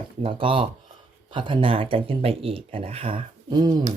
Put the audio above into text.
แล้วก็ พัฒนากันขึ้นไปอีกนะคะ